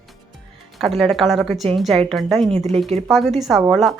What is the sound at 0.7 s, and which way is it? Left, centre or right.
Speech, centre.